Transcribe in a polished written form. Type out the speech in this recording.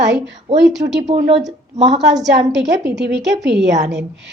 ওই ত্রুটিপূর্ণ মহাকাশযানটিকে পৃথিবীকে ফিরিয়ে আনেন।